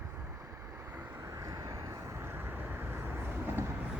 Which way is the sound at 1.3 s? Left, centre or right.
Right.